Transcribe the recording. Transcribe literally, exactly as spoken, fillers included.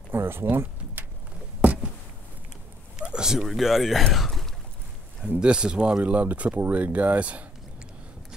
There's one. Let's see what we got here. And this is why we love the triple rig, guys.